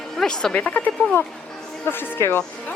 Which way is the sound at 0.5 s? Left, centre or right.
Left.